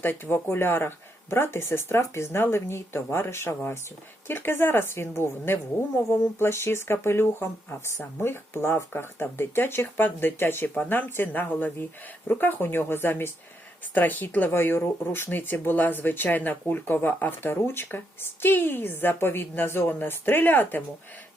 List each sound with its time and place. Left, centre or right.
0.0 s speech: left